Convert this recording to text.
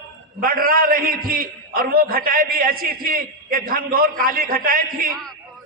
मंडरा रही थी और वो घटाएं भी ऐसी थी कि घनघोर काली घटाएं थी।